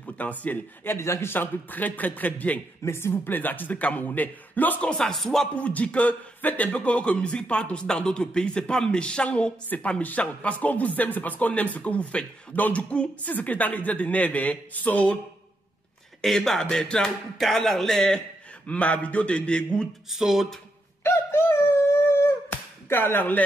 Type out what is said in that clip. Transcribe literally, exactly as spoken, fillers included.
Potentiel. Il y a des gens qui chantent très très très bien. Mais s'il vous plaît, les artistes camerounais, lorsqu'on s'assoit pour vous dire que faites un peu que votre musique parte aussi dans d'autres pays, c'est pas méchant, oh, c'est pas méchant. Parce qu'on vous aime, c'est parce qu'on aime ce que vous faites. Donc du coup, si ce que dans les t'énerve, saute. Et bah Bertrand, cale en l'air. Ma vidéo te dégoûte, saute. Cale en l'air.